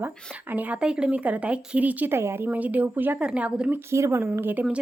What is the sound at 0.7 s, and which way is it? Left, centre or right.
Speech, centre.